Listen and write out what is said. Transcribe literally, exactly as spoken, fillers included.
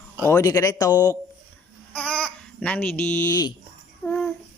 โอ้ยเดี๋ยวก็ได้ตก นั่งดีๆ